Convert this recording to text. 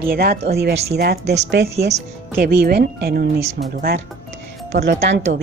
Variedad o diversidad de especies que viven en un mismo lugar. Por lo tanto,